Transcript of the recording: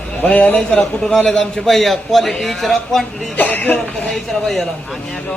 भैयाला विचारा कुठून आले आमचे भैया. क्वालिटी विचारा, क्वांटिटी विचारा, जेवण कसं विचारा भैयाला आमच्या.